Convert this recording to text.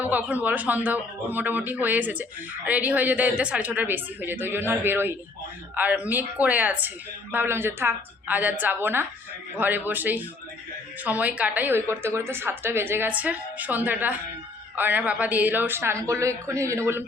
কখন বলো, সন্ধ্যা মোটামুটি হয়ে এসেছে, রেডি হয়ে যেতে যেতে 6:30-র বেশি হয়ে যেত, ওই জন্য আর বেরোইনি। আর মেঘ করে আছে, ভাবলাম যে থাক আজ আর যাবো না, ঘরে বসেই সময় কাটাই। ওই করতে করতে 7টা বেজে গেছে। সন্ধ্যাটা অর্ণার পাপা দিয়ে দিল, স্নান করলো এক্ষুনি, ওই জন্য বললাম।